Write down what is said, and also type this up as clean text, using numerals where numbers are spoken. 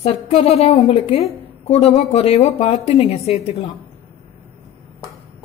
சர்க்கரை உங்களுக்கு கூடவோ குறைவோ பார்த்து நீங்கள் சேர்த்துக்கலாம்.